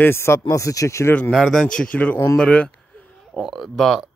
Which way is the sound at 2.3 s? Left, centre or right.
Centre.